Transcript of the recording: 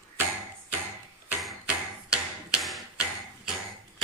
(no speech)